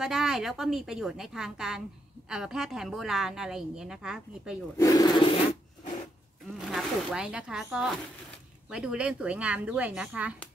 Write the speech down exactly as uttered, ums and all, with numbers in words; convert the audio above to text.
ก็ได้แล้วก็มีประโยชน์ในทางการแพทย์แผนโบราณอะไรอย่างเงี้ยนะคะ มีประโยชน์มากมายนะ หาปลูกไว้นะคะ ก็ ไว้ดูเล่นสวยงามด้วยนะคะ